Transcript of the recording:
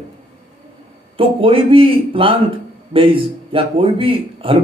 तो कोई भी प्लांट बेस्ड या कोई भी।